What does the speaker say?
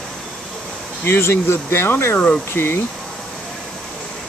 Using the down arrow key,